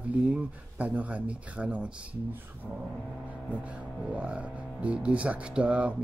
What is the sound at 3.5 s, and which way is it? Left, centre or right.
Speech, centre.